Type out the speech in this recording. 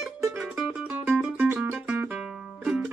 (no speech)